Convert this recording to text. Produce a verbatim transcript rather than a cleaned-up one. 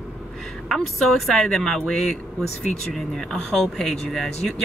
I'm so excited that my wig was featured in there. A whole page, you guys. You,